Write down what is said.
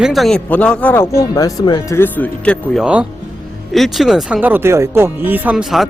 굉장히 번화가라고 말씀을 드릴 수 있겠고요. 1층은 상가로 되어 있고 2, 3, 4.